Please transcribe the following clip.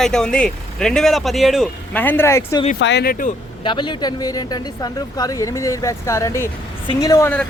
అయితే ఉంది. 2017 Mahindra XUV 500 W10 variant అండి. Sun roof car, 8 air bags car అండి. Single owner.